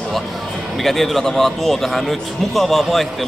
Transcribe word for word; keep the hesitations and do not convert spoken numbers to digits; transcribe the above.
Mikä tietyllä tavalla tuo tähän nyt mukavaa vaihtelua.